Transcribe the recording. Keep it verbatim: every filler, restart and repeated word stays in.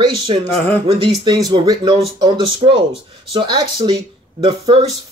Uh-huh. When these things were written on, on the scrolls. So actually, the first